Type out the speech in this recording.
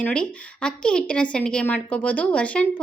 ನೋಡಿ, ಅಕ್ಕಿ ಹಿಟ್ಟಿನ ಸಂಡಿಗೆ ಮಾಡ್ಕೋಬೋದು. ವರ್ಷನ್.